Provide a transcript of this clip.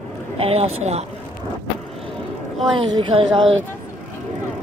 And also not. One is because I was.